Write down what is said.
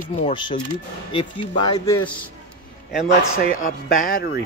More. So if you buy this and let's say a battery